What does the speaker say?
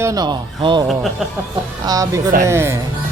Yun, oh. Oo. Sabi ko na eh.